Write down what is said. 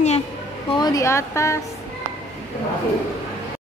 Oh, di atas.